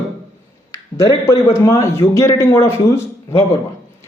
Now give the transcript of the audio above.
દરેક પરિપથમાં યોગ્ય રેટિંગવાળા ફ્યુઝ વાપરવા.